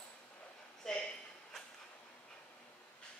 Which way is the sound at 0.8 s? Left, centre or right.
Centre.